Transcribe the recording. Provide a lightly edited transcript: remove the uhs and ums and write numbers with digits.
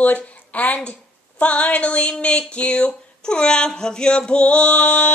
And finally make you proud of your boy.